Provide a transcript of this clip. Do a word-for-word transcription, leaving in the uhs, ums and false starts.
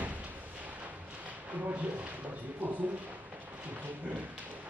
不着急啊，不着急，放松，放松。